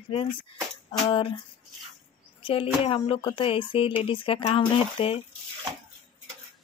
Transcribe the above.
Friends. और चलिए, हम लोग को तो ऐसे ही लेडीज़ का काम रहते हैं।